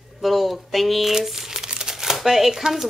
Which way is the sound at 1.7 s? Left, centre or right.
Right.